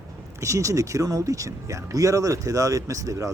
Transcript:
İşin içinde Kiron olduğu için yani bu yaraları tedavi etmesi de biraz